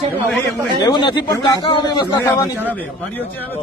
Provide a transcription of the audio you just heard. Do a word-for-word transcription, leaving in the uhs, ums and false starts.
એવું નથી, પણ કાકા, અવ્યવસ્થા થવાની છે. વેપારીઓ છે.